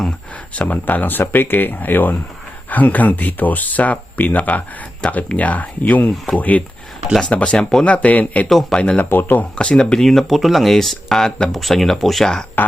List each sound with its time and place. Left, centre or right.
0.5 s speech: left
5.0 s speech: centre
5.4 s speech: left
9.0 s speech: left
9.6 s speech: centre
10.1 s speech: centre